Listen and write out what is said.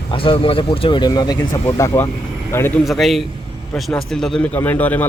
असं माझ्या पुढच्या व्हिडिओंना देखील सपोर्ट दाखवा आणि तुमचा काही प्रश्न असतील तर तुम्ही कमेंटद्वारे मला.